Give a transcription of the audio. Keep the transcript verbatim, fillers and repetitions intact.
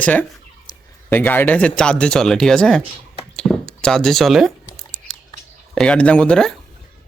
আছে এই গাড়িটা হচ্ছে চার্জে চলে, ঠিক আছে, চার্জে চলে। এই গাড়ির দাম কত রে?